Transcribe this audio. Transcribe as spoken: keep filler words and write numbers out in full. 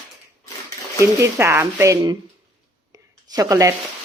ชิ้นที่สามเป็น ช็อกโกแลต